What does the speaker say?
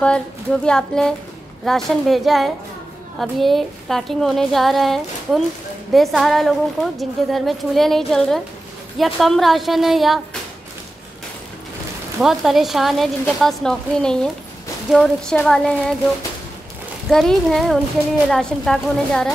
पर जो भी आपने राशन भेजा है, अब ये पैकिंग होने जा रहा है उन बेसहारा लोगों को जिनके घर में चूल्हे नहीं जल रहे या कम राशन है या बहुत परेशान है, जिनके पास नौकरी नहीं है, जो रिक्शे वाले हैं, जो गरीब हैं, उनके लिए राशन पैक होने जा रहा है।